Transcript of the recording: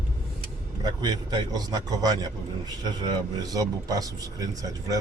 Brakuje tutaj oznakowania, powiem szczerze, aby z obu pasów skręcać w lewo.